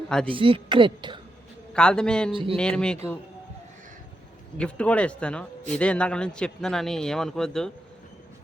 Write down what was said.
అది సీక్రెట్. కాదు, నేను మీకు గిఫ్ట్ కూడా ఇస్తాను. ఇదే ఇందాక నుంచి చెప్తున్నానని ఏమనుకోవద్దు.